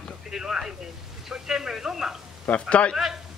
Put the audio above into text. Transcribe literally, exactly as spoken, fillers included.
Feiloai le foi taimi i luma. Faafetai.